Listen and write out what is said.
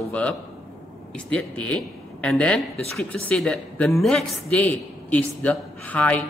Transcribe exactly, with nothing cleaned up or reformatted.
Is that day, and then the scriptures say that the next day is the high.